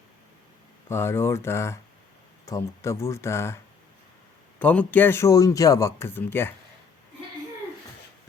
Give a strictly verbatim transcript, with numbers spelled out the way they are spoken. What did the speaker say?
Fare orada. Pamuk da burada. Pamuk gel şu oyuncağa bak kızım gel.